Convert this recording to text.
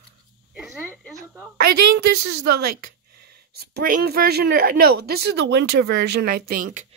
Is it Isabelle? I think this is the, like, spring version. Or, no, this is the winter version, I think.